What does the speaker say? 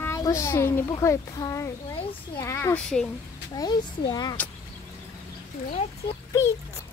不行，你不可以拍。危险！不行。危险！别闭。